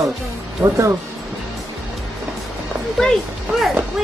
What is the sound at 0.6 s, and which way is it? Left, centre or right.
Speech, right.